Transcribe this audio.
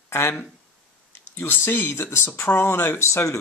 And you'll see that the soprano soloist